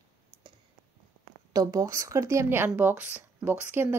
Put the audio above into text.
तो बॉक्स कर दिया हमने अनबॉक्स। बॉक्स के अंदर।